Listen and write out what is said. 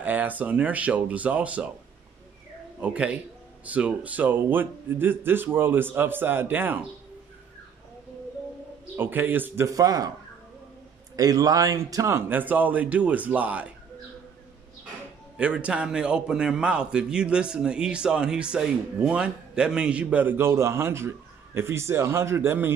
Ass on their shoulders also. Okay? So what this world is upside down. Okay, it's defiled. A lying tongue. That's all they do is lie. Every time they open their mouth, if you listen to Esau and he say one, that means you better go to 100. If he say 100, that means